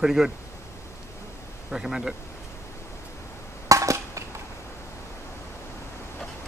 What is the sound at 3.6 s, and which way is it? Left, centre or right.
Cap gun, right.